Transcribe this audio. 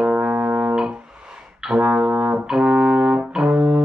(no speech)